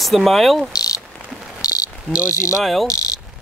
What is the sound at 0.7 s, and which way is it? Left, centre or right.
Cricket, left.